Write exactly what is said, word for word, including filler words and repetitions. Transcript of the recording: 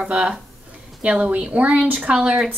Of a yellowy orange color. It's